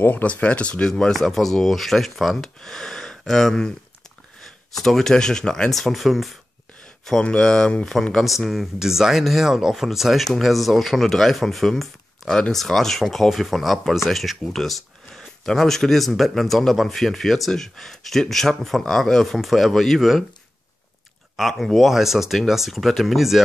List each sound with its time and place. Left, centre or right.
0.0 s speech: left; by 1.1 s centre
1.2 s speech: centre
4.7 s speech: centre
7.1 s speech: centre
8.4 s speech: centre
21.4 s speech: centre